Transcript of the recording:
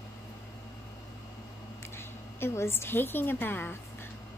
It was taking a bath.